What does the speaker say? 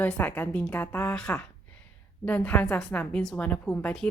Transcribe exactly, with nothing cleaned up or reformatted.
ดยสายการบินกาตาร์ค่ะ เดินทางจากสนามบินสุวรรณภูมิไปที่